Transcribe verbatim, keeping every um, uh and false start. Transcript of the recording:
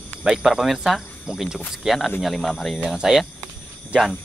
Baik para pemirsa, mungkin cukup sekian adu nyali malam hari ini dengan saya. Jangan.